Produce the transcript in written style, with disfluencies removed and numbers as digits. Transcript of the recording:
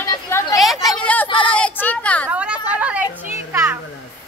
Este video es solo de chicas. Ahora solo de chicas.